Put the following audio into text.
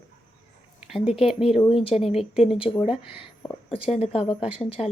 అందుకే మీరు ఊహించని వ్యక్తి నుంచి కూడా వచ్చేందుకు అవకాశం చాలా.